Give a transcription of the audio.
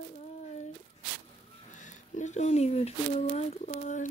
This don't even feel like life.